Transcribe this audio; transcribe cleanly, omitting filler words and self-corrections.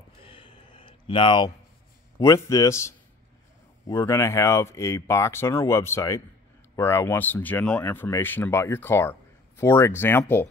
Now, with this, we're going to have a box on our website where I want some general information about your car. For example,